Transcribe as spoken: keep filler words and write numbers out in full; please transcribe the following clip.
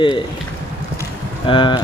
আহ,